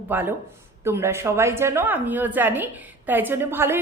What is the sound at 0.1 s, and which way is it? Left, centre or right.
A woman's voice, centre.